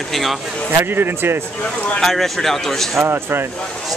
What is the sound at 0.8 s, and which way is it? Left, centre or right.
Speech, right.